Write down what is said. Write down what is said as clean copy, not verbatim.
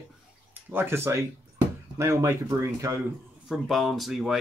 Like I say, Nailmaker Brewing Co. from Barnsley Way.